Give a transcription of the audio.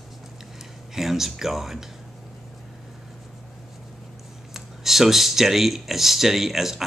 Hands of God. So steady, as steady as